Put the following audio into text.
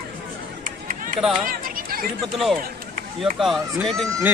ఇక్కడ తిరుపతిలో ఈ యొక్క స్కేటింగ్.